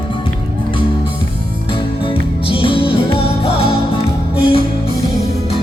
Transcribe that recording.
지나간 일들이.